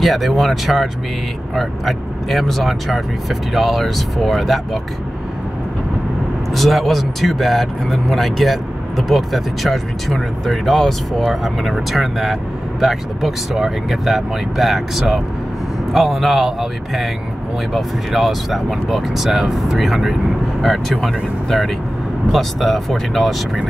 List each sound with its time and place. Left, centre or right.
0.0 s speech: centre
6.5 s speech: centre